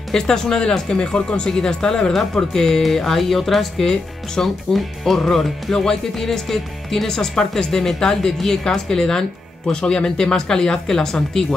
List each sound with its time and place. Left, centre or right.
0.1 s speech: centre
1.5 s speech: centre